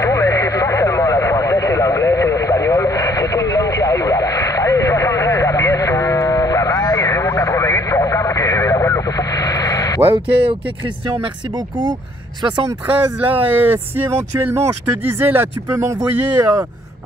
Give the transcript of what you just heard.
Mais c'est pas seulement le français, c'est l'anglais, c'est l'espagnol, c'est toutes les langues qui arrivent là. Allez, 73, à bientôt. Bye bye, 088 portable, TGV la Guadeloupe. Ouais, ok Christian, merci beaucoup. 73 là, et si éventuellement, je te disais là, tu peux m'envoyer